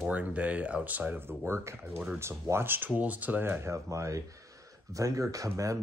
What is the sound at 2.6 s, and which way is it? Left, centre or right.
Speech, right.